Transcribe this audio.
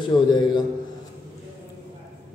हो जाएगा।